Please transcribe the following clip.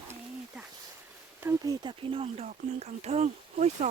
นี่จ้ะ ทั้งพี่จ้ะพี่น้องดอกหนึ่งข้างเทิงโอ้ยส